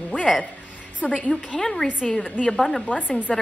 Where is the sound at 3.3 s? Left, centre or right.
Centre.